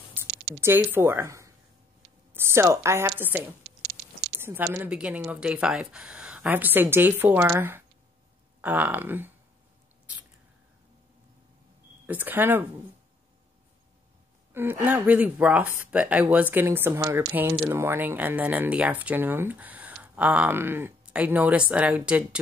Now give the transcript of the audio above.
Day 4. So I have to say, since I'm in the beginning of day 5, I have to say day 4, it's kind of not really rough, but I was getting some hunger pains in the morning and then in the afternoon. I noticed that I did do